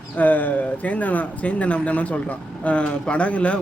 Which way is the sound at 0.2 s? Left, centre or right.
Left.